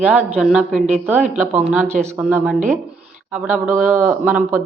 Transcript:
జొన్న పిండితో ఇట్లా పొంగనాలు చేసుకుందామండి. అప్పుడప్పుడు మనం.